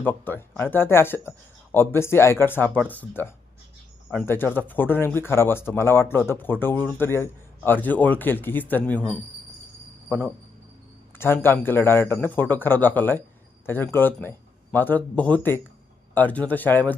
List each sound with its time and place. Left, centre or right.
0.0 s speech: centre
11.2 s speech: centre